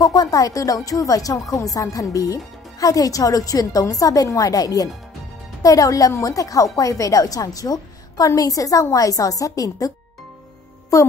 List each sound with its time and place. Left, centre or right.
0.0 s a child's voice: left